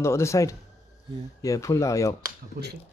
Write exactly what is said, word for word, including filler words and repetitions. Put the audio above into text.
The other side? Yeah. Yeah, pull that out.